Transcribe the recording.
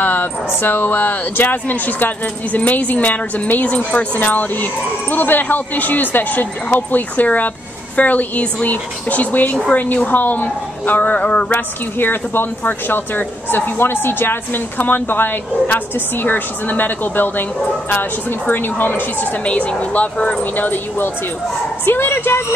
So Jasmine, she's got these amazing manners, amazing personality, a little bit of health issues that should hopefully clear up fairly easily, but she's waiting for a new home or a rescue here at the Baldwin Park Shelter. So if you want to see Jasmine, come on by, ask to see her. She's in the medical building. She's looking for a new home, and she's just amazing. We love her, and we know that you will too. See you later, Jasmine!